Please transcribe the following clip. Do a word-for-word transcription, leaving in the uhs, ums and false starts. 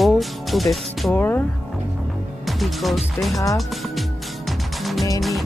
Go to the store because they have many.